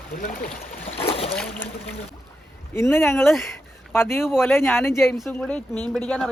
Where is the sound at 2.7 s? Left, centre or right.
Centre.